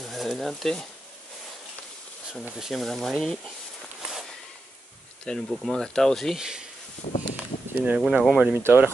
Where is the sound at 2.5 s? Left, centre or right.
Centre.